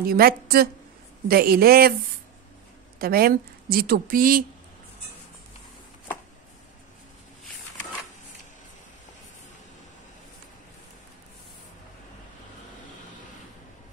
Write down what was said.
Allumette، ده élève، تمام، دي toupie.